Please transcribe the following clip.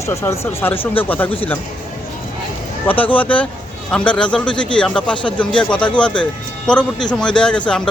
স্যারের সঙ্গে কথা কইছিলাম। কথা কোয়াতে আমরা রেজাল্ট হয়েছে কি, আমরা 5-7 জন গিয়ে কথা কোয়াতে পরবর্তী সময় দেখা গেছে আমরা।